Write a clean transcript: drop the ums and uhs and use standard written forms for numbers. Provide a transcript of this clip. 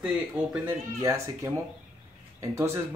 Este opener ya se quemó. Entonces.